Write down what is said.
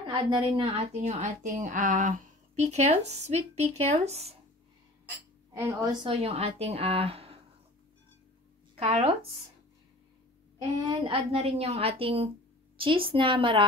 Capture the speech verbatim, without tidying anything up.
Add na rin ng atin yung ating uh, pickles, sweet pickles. And also yung ating uh, carrots. And add na rin yung ating cheese na marami.